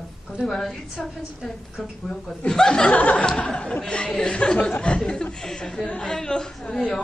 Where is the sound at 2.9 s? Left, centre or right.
Left.